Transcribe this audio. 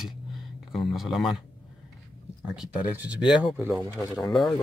Que con una sola mano. A quitar el switch viejo, pues lo vamos a hacer a un lado.